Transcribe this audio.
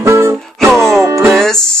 Hopeless.